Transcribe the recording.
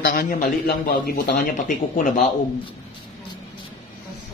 Butangan niya mali lang ba gibutangan niya pati kuko na baog.